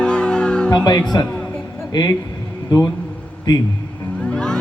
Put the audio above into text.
थांबा, एक साथ. एक, दोन, तीन.